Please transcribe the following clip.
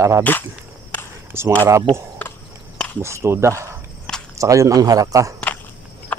Arabic, sa mga Arabo, Mustuda. Saka yun ang haraka.